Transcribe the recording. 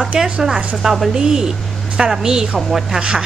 เกตสลัดสตรอเบอรี่ซาลามี่ของมดนะคะ